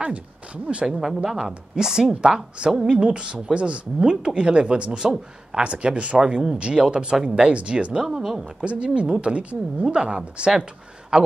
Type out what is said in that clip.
Isso aí não vai mudar nada. E sim, tá? São minutos, são coisas muito irrelevantes, não são, ah, isso aqui absorve um dia, outra absorve em 10 dias. Não, não, não. É coisa de minuto ali que não muda nada, certo?